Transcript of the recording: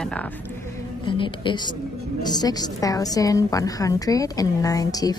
Off. And it is 6,190.